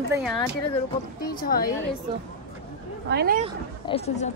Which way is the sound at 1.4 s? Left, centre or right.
Left.